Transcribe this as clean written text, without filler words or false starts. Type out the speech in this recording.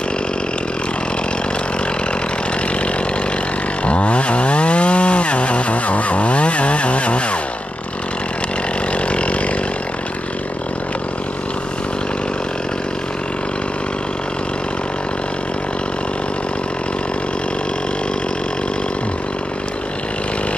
(no speech)